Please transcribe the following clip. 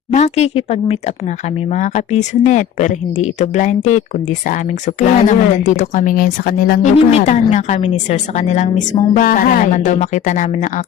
Makikipag-meet up nga kami, mga kapisonet, pero hindi ito blind date kundi sa aming supplier. Kaya naman nandito kami ngayon sa kanilang lugar. Inimbitahan nga kami ni sir sa kanilang mismong bahay. Para naman daw makita namin ang